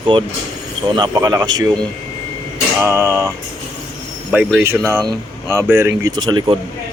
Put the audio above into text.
Likod. So napakalakas yung vibration ng bearing dito sa likod.